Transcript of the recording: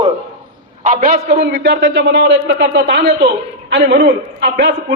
अभ्यास करून विद्यार्थ्यांच्या मनावर एक प्रकारचा ताण येतो आणि म्हणून अभ्यास.